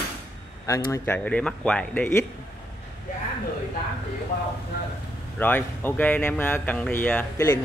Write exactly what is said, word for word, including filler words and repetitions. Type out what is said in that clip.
À, trời ơi, D Max hoài, đê ích. Giá mười tám triệu bao. Rồi ok anh em cần thì cái liên.